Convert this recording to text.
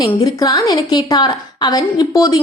எங்கிருக்கிறான் என கேட்டார். அவன் இப்போது